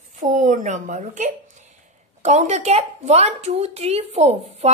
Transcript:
4 number. Okay. Count the cap. 1, 2, 3, 4.